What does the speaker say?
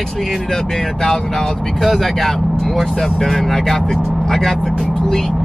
Actually ended up being $1,000 because I got more stuff done and I got the complete